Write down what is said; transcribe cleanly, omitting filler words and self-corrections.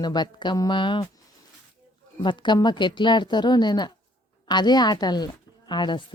బతుకమ్మకి ఎట్లా ఆడతారో నేను అదే ఆటలు ఆడేస్తాను.